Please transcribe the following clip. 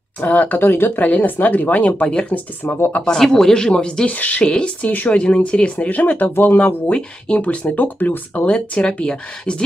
который идет параллельно с нагреванием поверхности самого аппарата. Всего режимов здесь 6. И еще один интересный режим – это волновой импульсный ток плюс LED-терапия. Здесь